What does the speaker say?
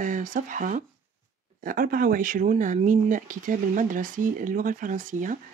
صفحة 24 من كتاب المدرسي اللغة الفرنسية.